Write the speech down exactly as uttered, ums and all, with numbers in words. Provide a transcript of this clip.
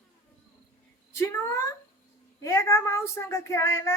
चिनू, ये गा माऊस संग खेळायला.